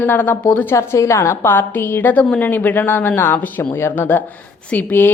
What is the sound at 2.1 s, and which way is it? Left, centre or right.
Speech, centre.